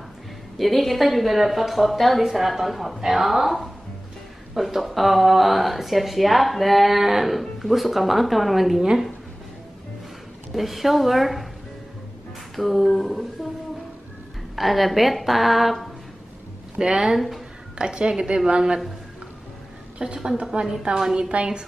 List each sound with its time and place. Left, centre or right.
0.6 s speech: centre
10.5 s speech: centre
12.5 s speech: centre
14.5 s speech: centre
16.7 s a woman's voice: centre
20.0 s a woman's voice: right